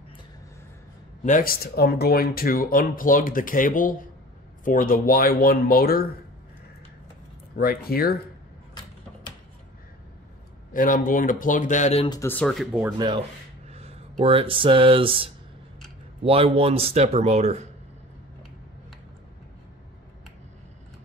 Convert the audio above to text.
Next, I'm going to unplug the cable for the Y1 motor right here. And I'm going to plug that into the circuit board now, where it says Y1 stepper motor.